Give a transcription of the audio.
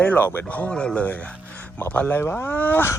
หล่อเหมือนพ่อเราเลยอะหมาพันธุ์อะไรวะ